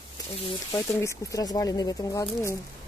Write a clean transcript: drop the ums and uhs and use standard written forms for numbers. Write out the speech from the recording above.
Вот, поэтому весь куст разваленный в этом году.